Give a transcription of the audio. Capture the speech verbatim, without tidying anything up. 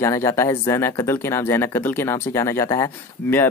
जाना जाता है? जैना कदल के नाम जैना कदल के नाम से जाना जाता है।